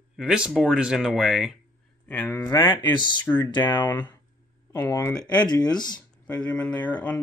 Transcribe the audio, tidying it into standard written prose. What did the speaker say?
This board is in the way, and that is screwed down along the edges. If I zoom in there,